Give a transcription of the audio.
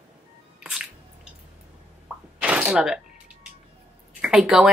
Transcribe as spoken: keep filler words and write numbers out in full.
I love it. I go